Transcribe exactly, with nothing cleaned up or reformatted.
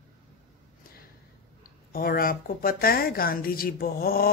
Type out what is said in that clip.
और आपको पता है गांधी जी बहुत।